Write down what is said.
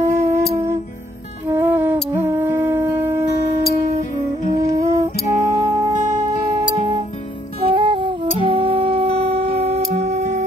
(no speech)